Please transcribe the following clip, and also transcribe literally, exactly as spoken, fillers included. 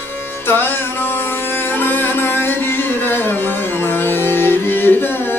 Ta na na na ri ra na na ri ra.